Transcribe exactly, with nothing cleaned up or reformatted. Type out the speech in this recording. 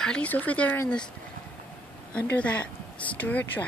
Charlie's over there in this, under that storage rack.